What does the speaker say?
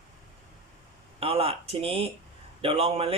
เอาล่ะ ทีนี้เดี๋ยวลองมาเล่น